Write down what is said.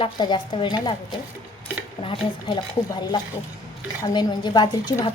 लागतं, जास्त वेळ नाही लागत आहे, पण हा ठेचा खायला खूप भारी लागतो. आणि मेन म्हणजे बाजरीची भाकर.